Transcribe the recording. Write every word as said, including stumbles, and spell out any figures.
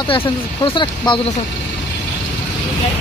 आता असं थोडं सर बाजूला सर.